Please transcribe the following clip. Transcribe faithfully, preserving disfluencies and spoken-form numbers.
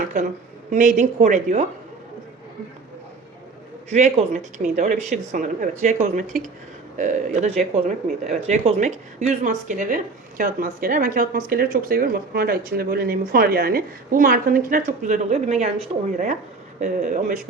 Markanın. Made in Kore diyor. J Kozmetik miydi? Öyle bir şeydi sanırım. Evet, J Kozmetik e, ya da J Kozmek miydi? Evet, J Kozmek. Yüz maskeleri, kağıt maskeler. Ben kağıt maskeleri çok seviyorum. Bak hala içinde böyle nemi var yani. Bu markanınkiler çok güzel oluyor. BİM'e gelmişti on liraya. E, on beş.